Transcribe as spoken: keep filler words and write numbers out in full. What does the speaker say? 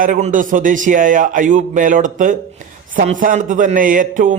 കരുവാരകുണ്ട് സ്വദേശിയായ അയൂബ് മേലോടത്ത് സംസ്ഥാനത്ത് തന്നെ ഏറ്റവും.